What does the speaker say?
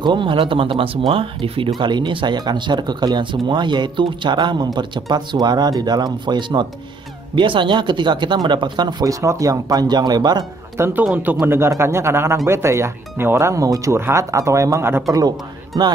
Halo teman-teman semua, di video kali ini saya akan share ke kalian semua yaitu cara mempercepat suara di dalam voice note. Biasanya ketika kita mendapatkan voice note yang panjang lebar, tentu untuk mendengarkannya kadang-kadang bete ya. Ini orang mau curhat atau emang ada perlu. Nah,